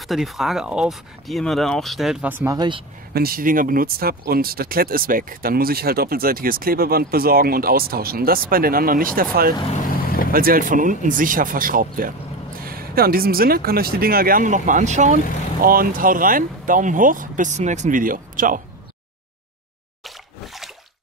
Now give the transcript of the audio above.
Öfter die Frage auf, die immer dann auch stellt, was mache ich, wenn ich die Dinger benutzt habe und das Klett ist weg? Dann muss ich halt doppelseitiges Klebeband besorgen und austauschen. Und das ist bei den anderen nicht der Fall, weil sie halt von unten sicher verschraubt werden. Ja, in diesem Sinne könnt ihr euch die Dinger gerne nochmal anschauen und haut rein, Daumen hoch, bis zum nächsten Video. Ciao!